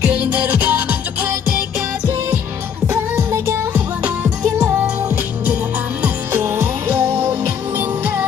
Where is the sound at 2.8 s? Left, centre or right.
Right.